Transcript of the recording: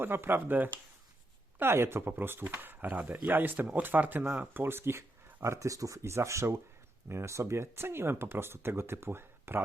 Bo naprawdę daje to po prostu radę. Ja jestem otwarty na polskich artystów i zawsze sobie ceniłem po prostu tego typu prace.